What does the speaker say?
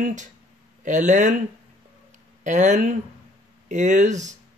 Ln n is.